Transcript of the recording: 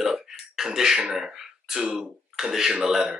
Of conditioner to condition the leather.